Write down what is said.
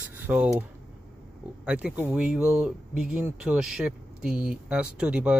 So I think we will begin to ship the S2 device.